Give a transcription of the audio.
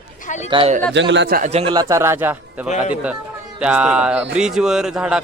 काय जंगलाचा जंगलाचा राजा ते बघा तिथं त्या ब्रिजवर झाडा.